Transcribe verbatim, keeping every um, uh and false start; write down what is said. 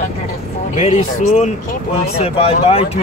Very soon we'll say bye bye to.